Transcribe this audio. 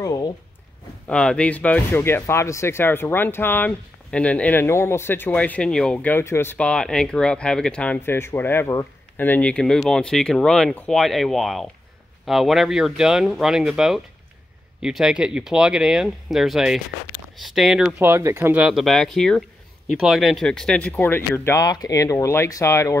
Rule. These boats, you'll get 5 to 6 hours of runtime, and then in a normal situation, you'll go to a spot, anchor up, have a good time, fish, whatever, and then you can move on. So you can run quite a while. Whenever you're done running the boat, you take it, you plug it in. There's a standard plug that comes out the back here. You plug it into extension cord at your dock and or lakeside or